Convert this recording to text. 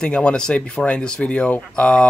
Thing I want to say before I end this video.